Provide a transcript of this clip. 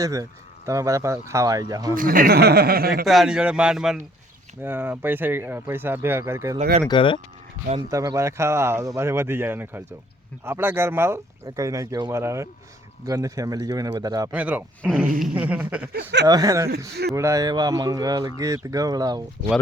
તમે પાછા ખાવા આવી જાઓ. એક તો આની જોડે માંડ માંડ પૈસા પૈસા ભેગા કરી કરી લગ્ન કરે અને તમે પાછા ખાવા આવો તો પાછા વધી જાય એનો ખર્ચો. આપણા ઘરમાં કંઈ નહીં કેવું, મારા હવે ઘરની ફેમિલી જોઈને વધારે આપે મિત્રો. હવે થોડા એવા મંગલ ગીત ગવડાવો.